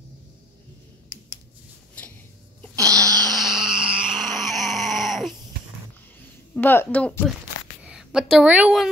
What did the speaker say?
But the real one.